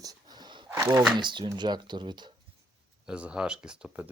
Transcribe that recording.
Повністю інжектор від СГ 150.